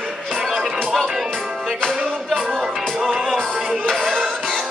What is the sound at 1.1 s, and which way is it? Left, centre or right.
Music, centre.